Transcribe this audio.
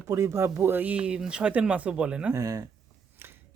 বা শয়তান মাছও বলে না? হ্যাঁ।